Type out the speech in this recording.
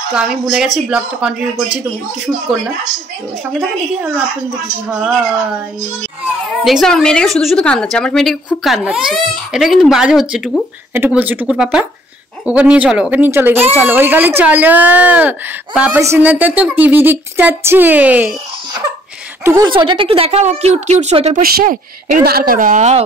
তো আমি ভুলে গেছি ব্লগটা কন্টিনিউ করছি, তো একটু শ্যুট করলাম। তো সঙ্গে থাকা, দেখি আর রাত পর্যন্ত কি হয়। দেখছো আমার মেয়েটাকে শুধু শুধু কান্দাচ্ছে, আমার মেয়েটাকে খুব কান্দাচ্ছে। এটা কিন্তু বাজে হচ্ছে। টুকু, এটুকু বলছি, টুকুর পাপা ওকে নিয়ে চলো, ওকে নিয়ে চলো, ওই ঘরে চলো, ওই ঘরে চলো। পাপা সোনাটা তো টিভি দেখতে যাচ্ছে। টুকুর সোয়েটারটা একটু দেখাও, cute cute sweater পরছে, একটু দাঁড় করাও।